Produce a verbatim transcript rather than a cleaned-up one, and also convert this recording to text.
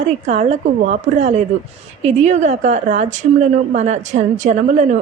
కాళ్లకు వాపు రాలేదు. ఇదియుగాక రాజ్యములను మన జనములను.